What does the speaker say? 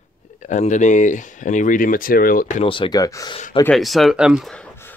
And any reading material can also go. Okay, so.